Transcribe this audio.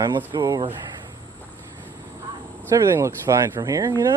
Let's go over. So everything looks fine from here, you know?